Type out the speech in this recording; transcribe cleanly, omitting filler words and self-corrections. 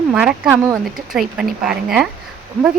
மறக்காமல் வந்துட்டு ட்ரை பண்ணி பாருங்கள். ரொம்பவே.